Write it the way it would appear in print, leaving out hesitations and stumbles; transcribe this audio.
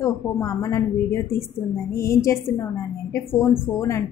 ఓహో మా అమ్మ నన్ను వీడియో తీస్తుందని, ఏం చేస్తున్నావు నాని అంటే ఫోన్ ఫోన్.